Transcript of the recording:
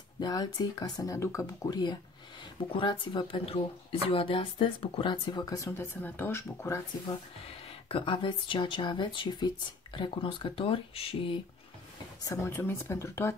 De alții ca să ne aducă bucurie. Bucurați-vă pentru ziua de astăzi, bucurați-vă că sunteți sănătoși, bucurați-vă că aveți ceea ce aveți și fiți recunoscători și să mulțumiți pentru toate.